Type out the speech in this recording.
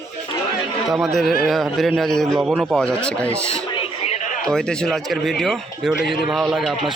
তো আমাদের বিরিয়ানি লবণও পাওয়া যাচ্ছে গাইস। তো এটাই ছিল আজকের ভিডিও। ভিডিওটি যদি ভালো লাগে আপনার।